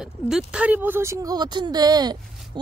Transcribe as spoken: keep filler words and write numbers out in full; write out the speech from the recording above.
느타리 버섯인 것 같은데.